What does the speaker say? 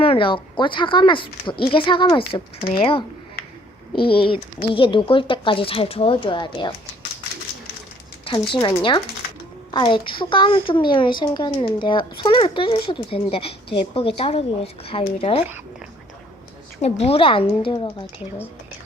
넣고 사과맛 스프. 이게 사과맛 스프예요. 이게 녹을 때까지 잘 저어줘야 돼요. 잠시만요. 아, 예, 추가 준비물이 생겼는데요. 손으로 뜯으셔도 되는데, 더 예쁘게 자르기 위해서 가위를. 근데 물에 안 들어가도록.